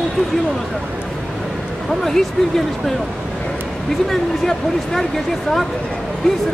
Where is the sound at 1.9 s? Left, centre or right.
Centre.